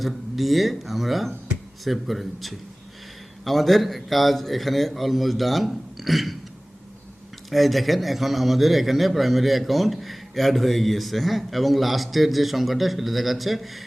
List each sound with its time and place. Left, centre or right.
0.0 s a man's voice: centre
7.5 s a man's voice: centre